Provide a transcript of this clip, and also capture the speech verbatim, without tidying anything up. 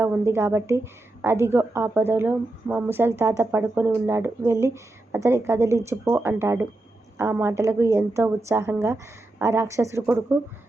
ఉంది కాబట్టి అదిగో ఆ పొదలో మా ముసలి తాత పడుకొని ఉన్నాడు, వెళ్ళి అతన్ని కదిలించుపో అంటాడు. ఆ మాటలకు ఎంతో ఉత్సాహంగా ఆ రాక్షసుడు కొడుకు.